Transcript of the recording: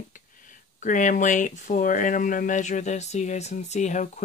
Gram weight for, and I'm going to measure this so you guys can see how quick.